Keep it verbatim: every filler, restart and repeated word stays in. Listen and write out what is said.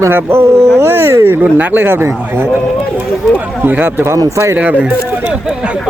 นะครับ โอ้ยรุ่นหนักเลยครับนี่ นี่ครับเจ้าของบังไฟนะครับนี่